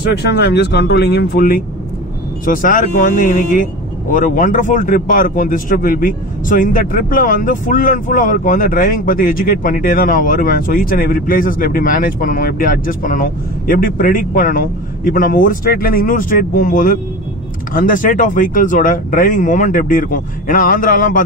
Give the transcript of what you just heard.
Instructions, I'm just controlling him fully. So சாருக்கு வந்து இன்னைக்கு ஒரு வண்டர்ஃபுல் ட்ரிப்பாக இருக்கும். This trip will be. So இந்த ட்ரிப்பில் வந்து full and full அவருக்கு வந்து டிரைவிங் பற்றி எஜுகேட் பண்ணிட்டே தான் நான் வருவேன். So each and every பிளேசஸில் எப்படி மேனேஜ் பண்ணணும், எப்படி அட்ஜஸ்ட் பண்ணணும், எப்படி ப்ரெடிக்ட் பண்ணணும். இப்போ நம்ம ஒரு ஸ்டேட்லேருந்து இன்னொரு ஸ்டேட் போகும்போது அந்த ஸ்டேட் ஆஃப் வெஹிக்கிள்ஸோட டிரைவிங் மூமெண்ட் எப்படி இருக்கும். ஏன்னா ஆந்திராலாம்.